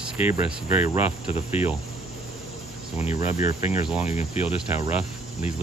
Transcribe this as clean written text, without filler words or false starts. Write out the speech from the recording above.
Scabrous, very rough to the feel. So when you rub your fingers along, you can feel just how rough these